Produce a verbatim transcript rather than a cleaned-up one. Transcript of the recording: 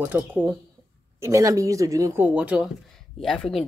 Water cold. It may not be used to drinking cold water. The African.